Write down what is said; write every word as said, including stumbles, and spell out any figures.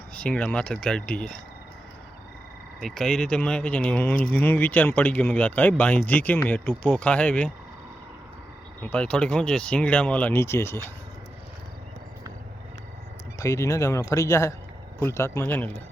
શિંગડા માથે જ કાઢી છે. એ કઈ રીતે મારે છે ને હું હું વિચાર પડી ગયો. મેં કીધું કઈ બાંધી કેમ હે, ટૂપો ખાહે બે. પછી થોડીક શું છે, શિંગડામાં ઓલા નીચે છે, ફરી નથી, હમણાં ફરી જાહે, ફૂલ તાકમાં છે ને એટલે.